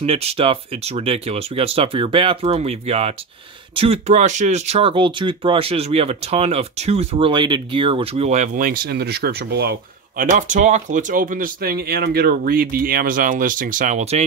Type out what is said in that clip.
Niche stuff. It's ridiculous. We got stuff for your bathroom. We've got toothbrushes, charcoal toothbrushes. We have a ton of tooth-related gear, which we will have links in the description below. Enough talk. Let's open this thing, and I'm going to read the Amazon listing simultaneously.